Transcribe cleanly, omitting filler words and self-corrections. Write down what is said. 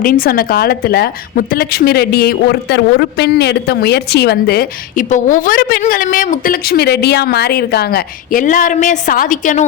அப்படின்னு சொன்ன காலத்தில் முத்துலட்சுமி ரெட்டியை ஒரு பெண் எடுத்த முயற்சி வந்து இப்போ ஒவ்வொரு பெண்களுமே முத்துலட்சுமி ரெட்டியாக மாறி இருக்காங்க. எல்லாருமே சாதிக்கணும்.